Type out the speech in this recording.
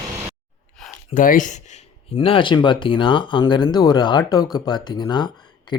Guys, என்ன ஆச்சுன்னு பார்த்தீங்கன்னா, அங்கேருந்து ஒரு ஆட்டோவுக்கு பார்த்தீங்கன்னா.